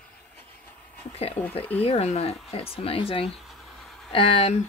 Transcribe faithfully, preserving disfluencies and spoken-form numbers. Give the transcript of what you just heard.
Look at all the air in that. That's amazing. Um,